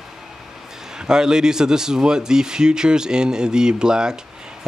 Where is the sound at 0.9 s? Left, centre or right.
Centre.